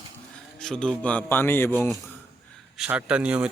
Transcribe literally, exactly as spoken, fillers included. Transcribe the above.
শুধু পানি এবং সারটা নিয়মিত।